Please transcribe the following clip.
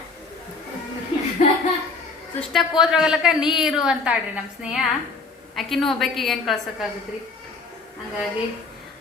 ಸುಷ್ಟಕ್ಕೆ ಹೋದ್ರಾಗಲಕ್ಕ ನೀರು ಅಂತಾಳ್ರಿ ನಮ್ಮ ಸ್ನೇಹ. ಆಕಿನೂ ಒಬ್ಬಾಕಿಗೆ ಏನು ಕಳ್ಸೋಕ್ಕಾಗತ್ರಿ? ಹಂಗಾಗಿ.